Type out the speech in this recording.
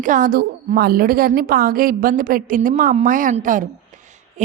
కాదు, మా అల్లుడు గారిని బాగా ఇబ్బంది పెట్టింది మా అమ్మాయి అంటారు.